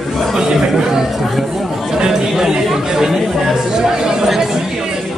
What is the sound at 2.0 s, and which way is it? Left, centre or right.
Chatter, centre.